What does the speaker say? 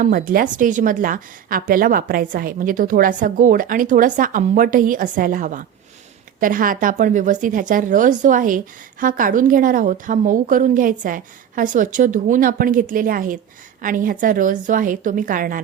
मधल्या स्टेजमधला आपल्याला वापरायचा आहे, म्हणजे तो थोडासा गोड आणि थोडासा आंबटही असायला हवा. तर हा आता आपण व्यवस्थित ह्याचा रस जो आहे हा काढून घेणार आहोत. हा मऊ करून घ्यायचा आहे. हा स्वच्छ धुवून आपण घेतलेले आहेत आणि ह्याचा रस जो आहे तो मी काढणार.